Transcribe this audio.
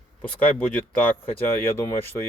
Пускай будет так, хотя я думаю, что